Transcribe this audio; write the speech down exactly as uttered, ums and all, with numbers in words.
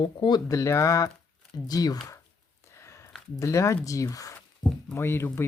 Року для дів. Для дів, мої любимі.